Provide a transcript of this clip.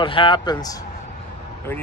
What happens when